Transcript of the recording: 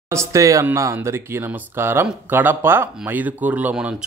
నమస్తే అన్న అందరికీ నమస్కారం. కడప మైదుకూరులో మనం